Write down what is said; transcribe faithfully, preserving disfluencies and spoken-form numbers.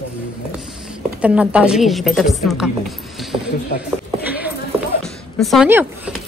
درنا الضجيج بعدا في الزنقة. نصونيو.